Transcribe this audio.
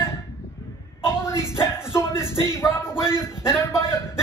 All of these cats that's on this team, Robert Williams and everybody else,